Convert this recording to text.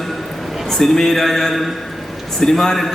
സിനിമയിലായാലും cinema രംഗ.